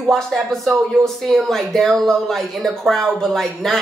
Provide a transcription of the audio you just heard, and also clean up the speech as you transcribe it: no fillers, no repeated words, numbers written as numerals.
Watch the episode, you'll see him like down low, like in the crowd, but like not